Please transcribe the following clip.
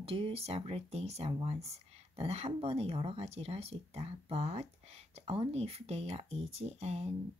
Do several things at once. 너는 한 번에 여러 가지를 할 수 있다. But only if they are easy and